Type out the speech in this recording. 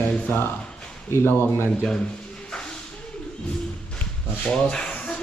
Dahil sa ilaw ang nandyan. Tapos,